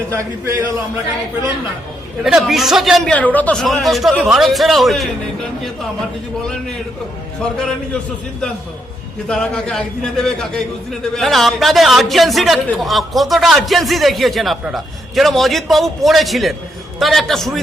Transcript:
চাকরি পেয়ে গেল, আমরা কেন পেলাম না? এটা বিশ্ব চ্যাম্পিয়ন, ওটা তো সন্তোষ ট্রফি ভারত সেরা হয়েছে। এটা নিয়ে তো আমার কিছু বলার নেই, এটা তো সরকারের নিজস্ব সিদ্ধান্ত যে তারা কাকে একদিনে দেবে, কাকে 21 দিনে দেবে। না না, আপনাদের আর্জেন্সিটা কতটা আর্জেন্সি দেখিয়েছেন আপনারা? যেরকম অজিত বাবু পড়েছিলেন, তার একটা সুবিধা।